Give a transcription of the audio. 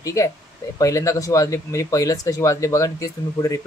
ठीक आहे. तर पहिल्यांदा कसे वाजले, म्हणजे पहिलंच कसे वाजले बघा आणि तेच तुम्ही पुढे.